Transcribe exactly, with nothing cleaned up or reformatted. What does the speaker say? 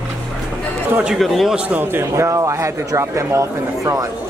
Thought you got lost out there, Mike. No, I had to drop them off in the front.